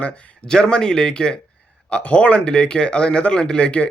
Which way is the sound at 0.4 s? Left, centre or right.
Centre.